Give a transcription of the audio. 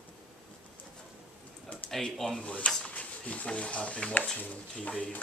8 onwards, people have been watching TV.